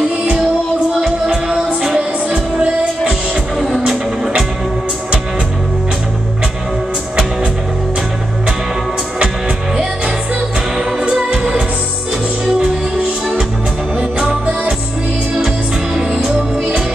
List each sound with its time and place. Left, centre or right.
1.2 s music: right
3.5 s music: centre
10.8 s music: centre
16.0 s music: centre